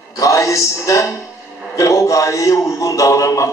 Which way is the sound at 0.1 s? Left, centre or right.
Left.